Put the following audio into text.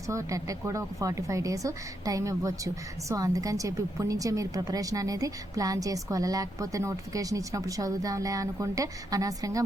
So టెట్కి కూడా ఒక 45 days time ఇవ్వచ్చు. సో అందుకని చెప్పి ఇప్పటి నుంచే మీరు ప్రిపరేషన్ అనేది ప్లాన్ చేసుకోవాలి. లేకపోతే నోటిఫికేషన్ ఇచ్చినప్పుడు చదువుదాంలే అనుకుంటే అనవసరంగా.